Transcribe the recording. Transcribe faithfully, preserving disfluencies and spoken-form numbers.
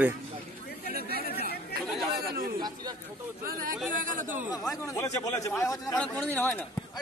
বলেছে বলেছে। কোনোদিন হয় না।